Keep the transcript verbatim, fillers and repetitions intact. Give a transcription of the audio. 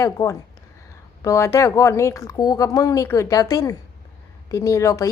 วก่อน เพราะว่าแถวก่อนนี่กูกับมึงนี่เกิดเจ้าติ้น ทีนี้เราไป